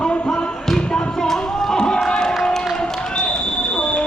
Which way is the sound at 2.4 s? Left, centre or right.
Centre.